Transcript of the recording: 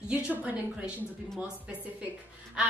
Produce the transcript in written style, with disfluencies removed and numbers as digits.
YouTube content creation to be more specific.